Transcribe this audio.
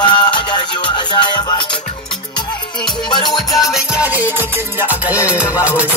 A daji wa aza ya ba ta kan. Bar wuta mai ƙyale ta tunda aka ba.